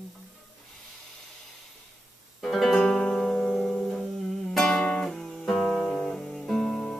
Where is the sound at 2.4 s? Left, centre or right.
Centre.